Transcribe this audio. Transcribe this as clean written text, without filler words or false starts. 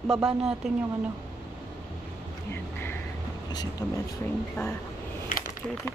Baba natin yung ano. Yan. Kasi ito bed frame pa. Dirty.